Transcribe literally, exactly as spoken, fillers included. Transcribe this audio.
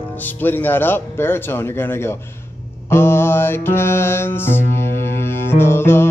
Splitting that up, baritone, you're gonna go, I can see the